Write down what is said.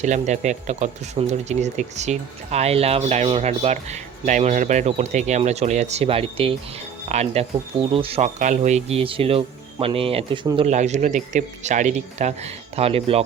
ছিলাম, দেখো একটা কত সুন্দর জিনিস দেখছি। I love Diamond Harbour. Diamond হারবারের ওপর থেকে আমরা চলে যাচ্ছি বাড়িতে। আর দেখো পুরো সকাল হয়ে গিয়েছিল, মানে এত সুন্দর লাগছিল দেখতে চারিদিকটা। তাহলে ব্লগ।